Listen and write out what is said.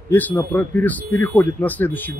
Если она переходит на следующий